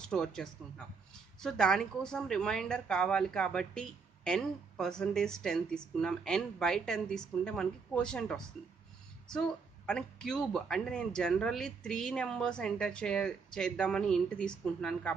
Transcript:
Store చేసుకుంటున్నాం. So దానికోసం reminder కావాలి కాబట్టి ఎన్ పర్సంటేజ్ 10 తీసుకున్నాం. ఎన్ బై 10 తీసుకుంటే మనకి కోషంట్ వస్తుంది. సో మనకి క్యూబ్ అంటే నేను generally 3 numbers enter చేద్దామని ఇంట్ తీసుకుంటున్నాను.